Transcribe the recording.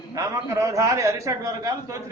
కామక్రోధాది అరిషడ్ వర్గాలు.